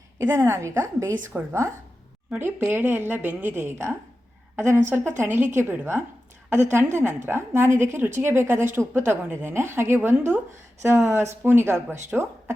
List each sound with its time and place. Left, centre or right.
0.2 s speech: right
2.4 s a woman's voice: right